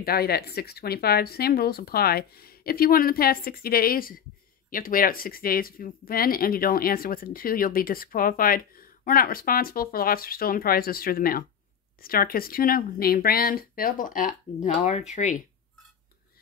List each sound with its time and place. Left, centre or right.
0.0 s speech: left